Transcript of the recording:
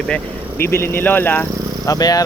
Bibili ni Lola, babayaran.